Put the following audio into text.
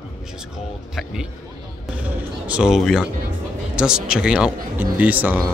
which is called Techne. So we are just checking out in this